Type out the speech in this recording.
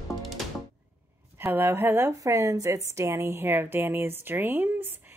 Hello, hello, friends. It's Danny here of Danny's Dreams.